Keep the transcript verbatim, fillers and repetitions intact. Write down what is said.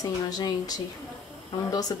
Assim, ó, gente. É um doce.